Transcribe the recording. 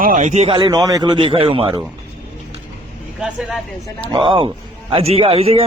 હા, અહીંથી ખાલી નોમ એકલું દેખાયું મારું. આ જીગા આવી જગ્યા.